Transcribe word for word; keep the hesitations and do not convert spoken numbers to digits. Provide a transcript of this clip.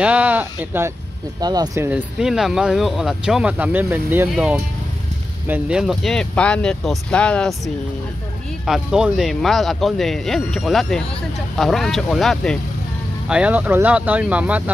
Allá está, está la Celestina, más o la Choma también vendiendo, vendiendo eh, panes, tostadas y atol de mar, atol de eh, chocolate, arroz en chocolate. Allá al otro lado está mi mamá.